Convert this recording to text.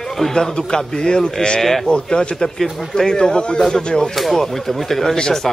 Cuidando do cabelo, que isso que é importante, até porque ele não tem, então eu vou cuidar do meu, sacou? Muito, muito, muito engraçado.